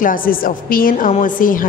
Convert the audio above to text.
Classes of PN Amose.